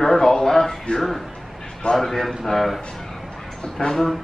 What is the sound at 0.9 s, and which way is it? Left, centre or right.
Speech, left.